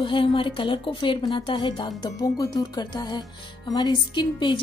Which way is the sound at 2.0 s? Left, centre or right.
Centre.